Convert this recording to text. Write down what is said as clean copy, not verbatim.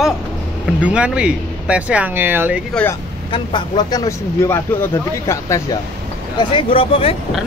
Bendungan wi, tesnya angel. Iki koyo kan Pak Kulot kan wis duwe waduk to, dadi iki gak tes ya. Tesnya nggo apa kae?